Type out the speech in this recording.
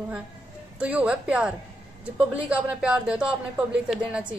है। तो यो है प्यार, जब पब्लिक आपने प्यार दे तो आपने पब्लिक ते देना चाहिए।